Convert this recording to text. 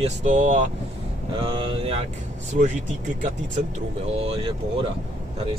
Město a nějak složitý klikatý centrum, jo, že pohoda. Tady.